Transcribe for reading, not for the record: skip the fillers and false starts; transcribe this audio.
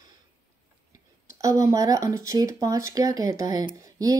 अब हमारा अनुच्छेद 5 क्या कहता है? ये